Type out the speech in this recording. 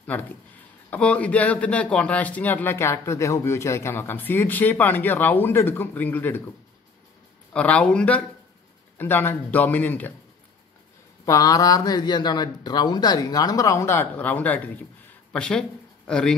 നടത്തി. അപ്പോൾ ഇദ്ദേഹത്തിന്റെ കോൺട്രാസ്റ്റിംഗ് ആയിട്ടുള്ള ക്യാരക്ടർ ഇദ്ദേഹം ഉപയോഗിച്ച് അയക്കാൻ നോക്കാം. സീഡ് ഷേപ്പ് ആണെങ്കിൽ റൗണ്ട് എടുക്കും, റിങ്കിൾഡ് എടുക്കും. റൗണ്ട് എന്താണ്? ഡൊമിനന്റ്. ഇപ്പോൾ RR എന്ന് എഴുതിയാൽ എന്താണ്? റൗണ്ട് ആയിരിക്കും, കാണുമ്പോൾ റൗണ്ട് ആയിട്ടിരിക്കും. പക്ഷേ.